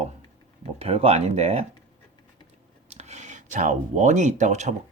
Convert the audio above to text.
뭐 별거 아닌데. 자, 원이 있다고 쳐볼게요.